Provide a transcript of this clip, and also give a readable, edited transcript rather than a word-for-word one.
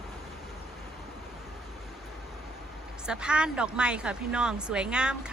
สะพานดอกไม้ค่ะพี่น้องสวยงามค่ะ